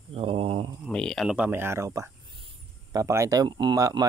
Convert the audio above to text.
So may ano pa, may araw pa. Papakain tayo.